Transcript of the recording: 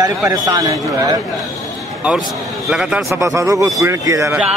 परेशान है जो है, और लगातार सभासदों को उत्पीड़न किया जा रहा है।